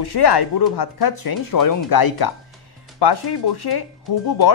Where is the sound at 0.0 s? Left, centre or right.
Left.